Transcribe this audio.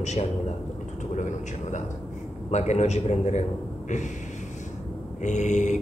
Ci hanno dato. E tutto quello che non ci hanno dato. Ma che noi ci prenderemo. E